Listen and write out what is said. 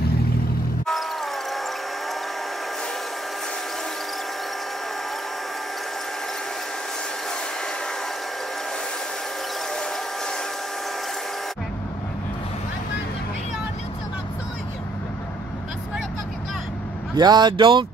Yeah, don't.